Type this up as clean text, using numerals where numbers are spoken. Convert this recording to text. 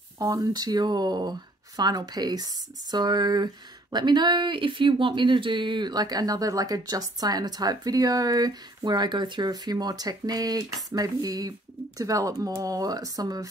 Onto your final piece. So let me know if you want me to do like another, like a just cyanotype video where I go through a few more techniques, maybe develop more some of